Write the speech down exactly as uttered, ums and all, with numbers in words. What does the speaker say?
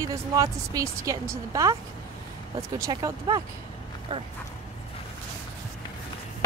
There's lots of space to get into the back. Let's go check out the back.